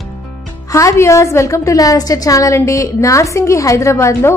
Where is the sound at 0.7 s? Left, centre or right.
Left.